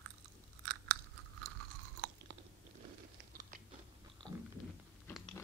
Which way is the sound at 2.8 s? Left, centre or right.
Right.